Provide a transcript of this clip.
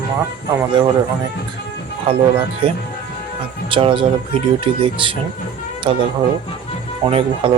মা আমাদের ঘরে অনেক ভালো রাখে। আর যারা যারা ভিডিওটি দেখছেন তাদের ঘরেও অনেক ভালো।